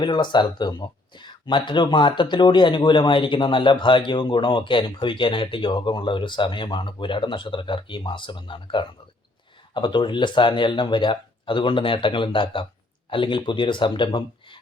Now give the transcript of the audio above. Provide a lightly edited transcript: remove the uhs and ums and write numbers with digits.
നിലവിലുള്ള സ്ഥലത്ത് നിന്നോ മറ്റൊരു മാറ്റത്തിലൂടെ അനുകൂലമായിരിക്കുന്ന നല്ല ഭാഗ്യവും ഗുണവും ഒക്കെ അനുഭവിക്കാനായിട്ട് യോഗമുള്ള ഒരു സമയമാണ് പൂരാട നക്ഷത്രക്കാർക്ക് ഈ മാസമെന്നാണ് കാണുന്നത്. അപ്പോൾ തൊഴിലിലെ സ്ഥാനചലനം വരാം, അതുകൊണ്ട് നേട്ടങ്ങൾ ഉണ്ടാക്കാം. അല്ലെങ്കിൽ പുതിയൊരു സംരംഭം